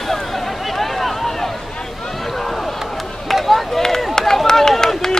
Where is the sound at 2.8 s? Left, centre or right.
Centre.